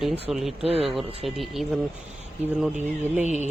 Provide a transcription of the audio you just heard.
அப்படின்னு சொல்லிட்டு ஒரு செடி. இதனுடைய இலை.